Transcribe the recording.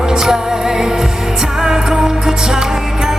ใจ เธอคงเข้าใจกัน